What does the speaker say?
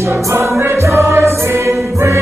Shall come rejoicing.